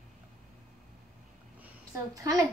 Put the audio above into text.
So it's kind of